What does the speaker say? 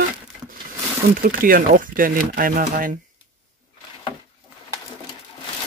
Und drücke die dann auch wieder in den Eimer rein.